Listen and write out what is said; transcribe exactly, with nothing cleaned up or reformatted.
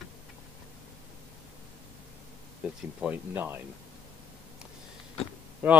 thirteen point nine. Right.